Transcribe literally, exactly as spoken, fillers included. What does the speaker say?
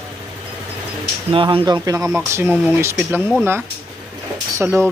Na hanggang pinaka maximum mong speed lang muna sa loob.